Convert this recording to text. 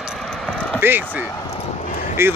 Fix it. Either.